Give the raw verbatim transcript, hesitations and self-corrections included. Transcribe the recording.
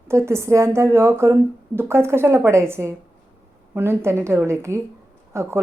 तर तिसऱ्यांदा विवाह करून दुःखात कशाला पडायचे? म्हणून त्यांनी ठरवले की अकोला.